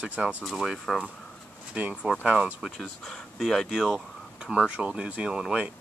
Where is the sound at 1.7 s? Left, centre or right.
Right; by 2.7 s centre.